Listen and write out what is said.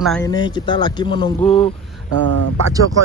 Nah, ini kita lagi menunggu Pak Joko.